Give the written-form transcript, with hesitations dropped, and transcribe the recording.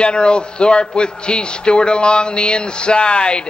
General Thorpe with T. Stewart along the inside.